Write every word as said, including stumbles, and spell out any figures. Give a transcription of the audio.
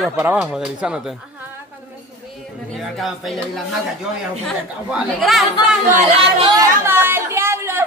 Para abajo, deslizándote. Ajá, cuando me subí. Me acá le vi las nalgas, yo viejo, porque acá vale. Gran la ropa, el diablo.